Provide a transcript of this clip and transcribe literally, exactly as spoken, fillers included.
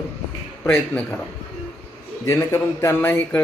प्रयत्न करा, जेणेकरून त्यांनाही कळेल.